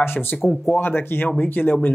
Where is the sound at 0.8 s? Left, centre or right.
Left.